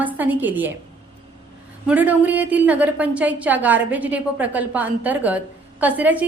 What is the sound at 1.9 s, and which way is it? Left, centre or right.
A woman's voice, centre.